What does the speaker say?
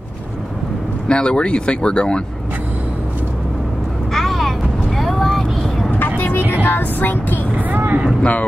Natalie, where do you think we're going? I have no idea. I think we could go to Slinky. No,